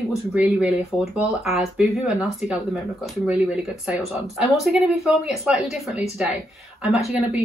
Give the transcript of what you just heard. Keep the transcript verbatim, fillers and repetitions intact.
It was really, really affordable, as Boohoo and Nasty Gal at the moment have got some really, really good sales on. I'm also going to be filming it slightly differently today. I'm actually going to be